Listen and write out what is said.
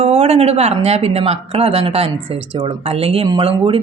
അങ്ങോട്ട് പറഞ്ഞാൽ പിന്നെ മക്കളതങ്ങോട്ട് അനുസരിച്ചോളും. അല്ലെങ്കിൽ നമ്മളും കൂടി.